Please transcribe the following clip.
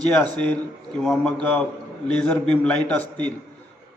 जे असेल किंवा मग laser beam light असतील.